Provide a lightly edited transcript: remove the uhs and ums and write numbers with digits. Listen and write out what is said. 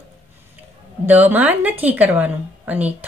દમાં નથી કરવાનું અને.